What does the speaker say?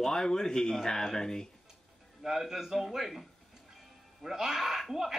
Why would he have any? Now there's no way. We're, ah! What?